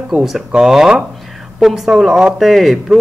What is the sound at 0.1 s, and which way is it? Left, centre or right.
A woman's voice, centre.